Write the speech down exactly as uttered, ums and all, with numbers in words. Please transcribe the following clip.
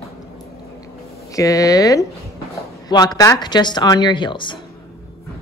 Good. Walk back just on your heels.